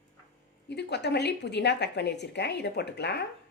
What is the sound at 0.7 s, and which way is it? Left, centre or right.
A woman's voice, left.